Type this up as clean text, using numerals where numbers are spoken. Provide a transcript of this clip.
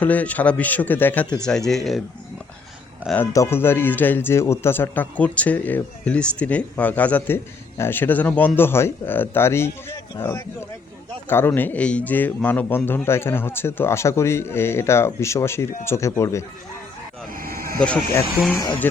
আসলে সারা বিশ্বকে দেখাতে চায় যে দখলদার ইসরায়েল যে অত্যাচারটা করছে ফিলিস্তিনে বা গাজাতে, সেটা যেন বন্ধ হয়, তারই কারণে এই যে মানববন্ধনটা এখানে হচ্ছে। তো আশা করি এটা বিশ্ববাসীর চোখে পড়বে। দর্শক, এখন।